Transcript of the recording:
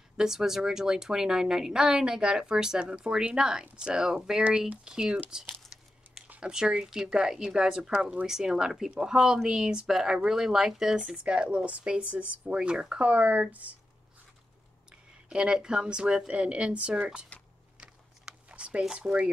This was originally $29.99. I got it for $7.49. So very cute. I'm sure you guys have probably seen a lot of people haul these, but I really like this. It's got little spaces for your cards, and it comes with an insert space for